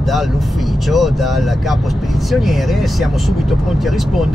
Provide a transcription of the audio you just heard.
Dall'ufficio, dal capo spedizioniere, siamo subito pronti a rispondere.